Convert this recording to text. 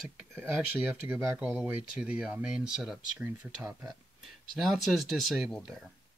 Actually, you have to go back all the way to the main setup screen for TopHat. So now it says disabled there.